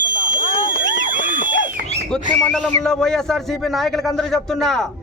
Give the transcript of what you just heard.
గుత్తి మండలంలో వైఎస్ఆర్సీపీ నాయకులకు అందరూ చెప్తున్నా.